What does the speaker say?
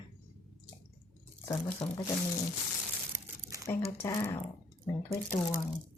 ส่วนผสมก็จะมี แป้งข้าวเจ้า1ถ้วยตวง